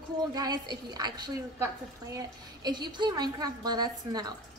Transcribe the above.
Cool, guys, if you actually got to play it. If you play Minecraft, let us know.